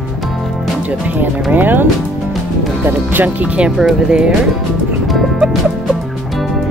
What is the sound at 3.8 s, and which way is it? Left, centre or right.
Speech, centre.